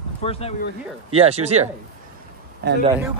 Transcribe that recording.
First night we were here. Yeah, she was here. And